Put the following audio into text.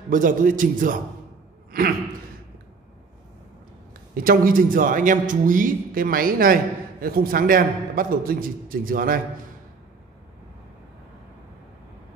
Bây giờ tôi sẽ chỉnh sửa. Thì trong khi chỉnh sửa anh em chú ý cái máy này không sáng đèn, bắt đầu chỉnh sửa này.